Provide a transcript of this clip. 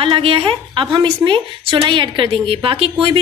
आ गया है। अब हम इसमें चौलाई ऐड कर देंगे। बाकी कोई भी